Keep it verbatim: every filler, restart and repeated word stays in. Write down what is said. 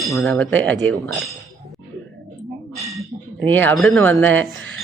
മൂന്നാമത്തെ അജയകുമാർ. ഇനി അവിടുന്ന് വന്ന.